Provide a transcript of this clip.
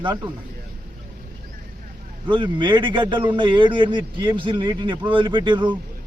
అంటున్నా. ఈరోజు మేడిగడ్డలు ఉన్న 7-8 టీఎంసీల నీటిని ఎప్పుడు వదిలిపెట్టిర్రు?